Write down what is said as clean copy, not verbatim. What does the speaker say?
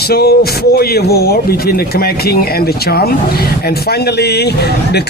So 4-year war between the Khmer king and the Cham, and finally the